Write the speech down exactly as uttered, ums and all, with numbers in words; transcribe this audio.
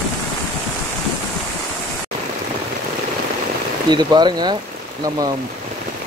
இது பாருங்க, நம்ம.